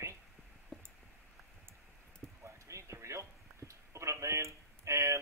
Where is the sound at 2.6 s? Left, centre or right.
Right.